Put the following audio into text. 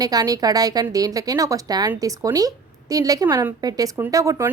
కానీ కడాయి కానీ దేంట్లోకైనా ఒక స్టాండ్ తీసుకొని దీంట్లోకి మనం పెట్టేసుకుంటే ఒక